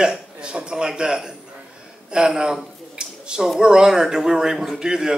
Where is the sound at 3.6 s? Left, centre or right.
Centre.